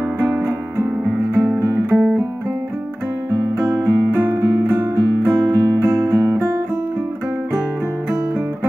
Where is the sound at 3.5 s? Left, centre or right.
Right.